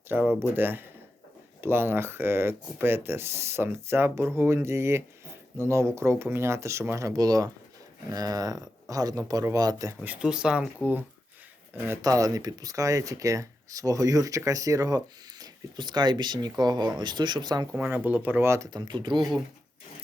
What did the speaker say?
Треба буде в планах купити самця Бургундії, на нову кров поміняти, щоб можна було гарно парувати ось ту самку. Та не підпускає, тільки свого Юрчика сірого. Підпускає, більше нікого. Ось ту, щоб самку можна було парувати, там ту другу.